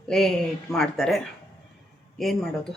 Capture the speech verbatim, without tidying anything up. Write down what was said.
Late ಮಾಡ್ತಾರೆ. ಏನು ಮಾಡೋದು?